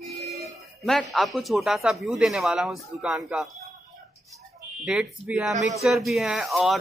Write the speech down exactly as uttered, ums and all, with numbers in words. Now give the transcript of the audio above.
मैं आपको छोटा सा व्यू देने वाला हूँ इस दुकान का। डेट्स भी है, मिक्सचर भी है और।